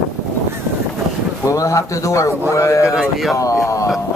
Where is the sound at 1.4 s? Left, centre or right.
Left.